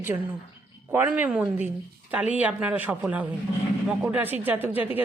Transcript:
জন্য কর্মে মন দিন, তাহলেই আপনারা সফল হবেন। মকর রাশির জাতক জাতিকা।